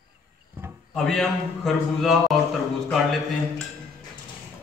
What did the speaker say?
अभी हम खरबूजा और तरबूज काट लेते हैं।